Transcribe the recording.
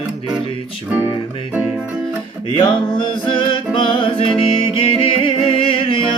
Hiç büyümedim. Yalnızlık bazen iyi gelir.